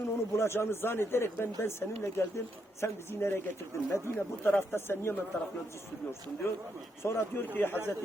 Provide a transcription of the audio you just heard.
Onu bulacağını zannederek ben seninle geldim. Sen bizi nereye getirdin? Medine bu tarafta, sen Yemen tarafına bizi sürüyorsun diyor. Sonra diyor ki Hazreti